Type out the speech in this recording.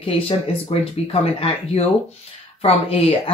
Is going to be coming at you from a